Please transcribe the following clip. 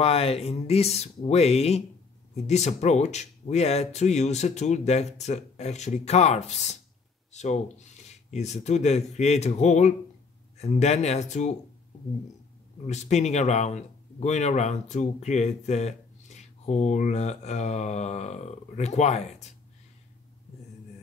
While in this way, with this approach, we had to use a tool that actually carves. So it's a tool that creates a hole and then has to spinning around, going around to create the hole required.